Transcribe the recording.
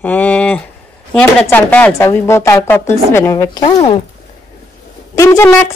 ए, यहाँबाट चाल पाइहाल्छ, "We both are couples" भनेर क्या। तिमी चाहिँ मास्क।